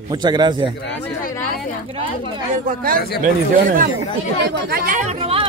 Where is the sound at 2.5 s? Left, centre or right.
Right.